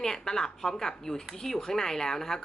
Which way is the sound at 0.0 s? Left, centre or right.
Centre.